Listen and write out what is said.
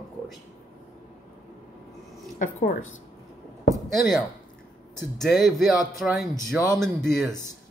Of course. Of course. Anyhow, today we are trying German beers.